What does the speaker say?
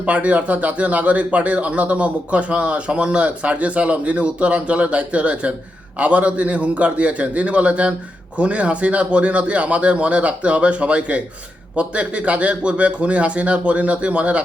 Party অর্থাৎ জাতীয় নাগরিক পার্টির অন্যতম মুখ্য সমন্বয়ক সার্জিস আলম, যিনি উত্তরাঞ্চলের দায়িত্বে রয়েছেন, আবারও তিনি হুঙ্কার দিয়েছেন। তিনি বলেছেন, খুনি হাসিনার পরিণতি আমাদের মনে রাখতে হবে সবাইকে। প্রত্যেকটি কাজের পূর্বে খুনি হাসিনার পরিণতি মনে রাখতে।